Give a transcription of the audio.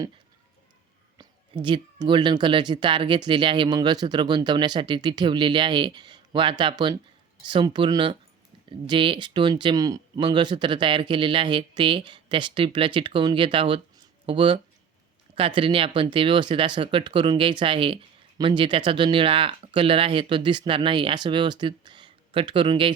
जी golden कलरची तार घेतलेली आहे मंगळसूत्र गुंतवण्यासाठी ती ठेवलेली आहे व आता आपण संपूर्ण जे स्टोनचे मंगळसूत्र तयार केलेले आहे ते त्या स्ट्रीपला चिटकवून घेत आहोत व कात्रीने आपण ते व्यवस्थित असं कट करून घ्यायचं आहे, म्हणजे त्याचा जो निळा कलर आहे तो दिसणार नाही, असं व्यवस्थित कट करून घ्यायचं.